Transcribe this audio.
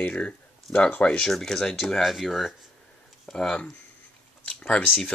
Not quite sure because I do have your privacy.